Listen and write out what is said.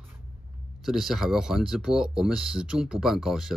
这里是海外华人直播，我们始终不办高深。